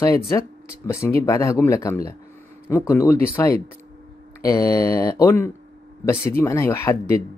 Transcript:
Decide that، بس نجيب بعدها جملة كاملة. ممكن نقول decide on، بس دي معناها يحدد.